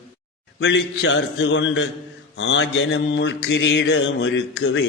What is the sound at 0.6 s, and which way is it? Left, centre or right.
A man's voice, left.